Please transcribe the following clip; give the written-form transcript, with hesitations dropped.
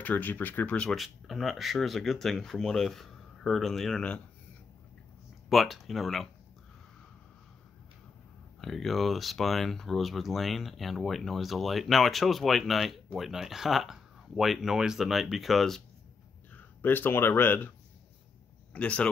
After Jeepers Creepers, which I'm not sure is a good thing from what I've heard on the internet. But you never know. There you go, the spine, Rosewood Lane, and White Noise the Light. Now, I chose White Noise the Night because based on what I read, they said it